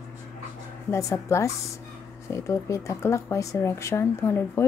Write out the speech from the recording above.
That's a plus. So it will create a clockwise direction, 240.